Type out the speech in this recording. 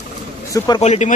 Super quality.